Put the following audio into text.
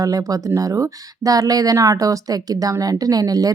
లేకపోతున్నారు. దారిలో ఏదైనా ఆటో వస్తే ఎక్కిద్దాంలే అంటే నేను వెళ్ళే.